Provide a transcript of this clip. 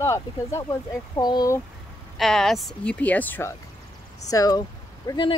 Because that was a whole ass UPS truck. So we're gonna